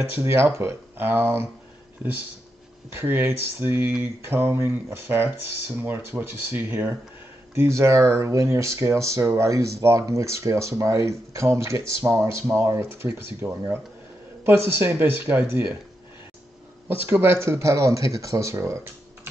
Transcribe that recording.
To the output. This creates the combing effect similar to what you see here. These are linear scales, so I use logarithmic scale, so my combs get smaller and smaller with the frequency going up. But it's the same basic idea. Let's go back to the pedal and take a closer look.